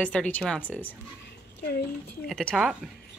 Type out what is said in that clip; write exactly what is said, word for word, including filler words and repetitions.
It's thirty-two ounces. thirty-two. At the top.